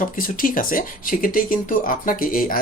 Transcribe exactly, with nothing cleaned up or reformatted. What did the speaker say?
সব কিছু ঠিক আছে, সেক্ষেত্রেই কিন্তু আপনাকে এই।